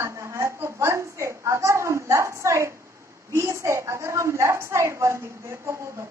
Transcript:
आना है तो 1 से अगर हम left side, V से अगर हम लेफ्ट साइड 1 लिख दे तो वो।